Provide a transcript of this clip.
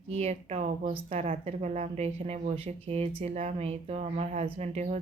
কি একটা অবস্থা। রাতের বেলা আমরা এখানে বসে খেয়েছিলাম। এই তো আমার হাজব্যান্ডে।